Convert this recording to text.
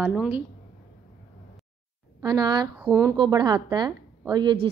लूँगी। अनार खून को बढ़ाता है और ये।